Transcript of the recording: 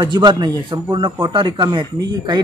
अजिबात नाही आहे. संपूर्ण कोटा रिकामी आहेत. मी काही.